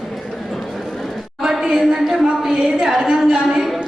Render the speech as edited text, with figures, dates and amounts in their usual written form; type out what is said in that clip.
కాబట్టి ఏంటంటే మాకు ఏది అడగంగానే.